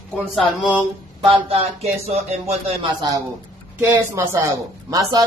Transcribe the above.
Con salmón, palta, queso envuelto en masago. ¿Qué es masago? Masago.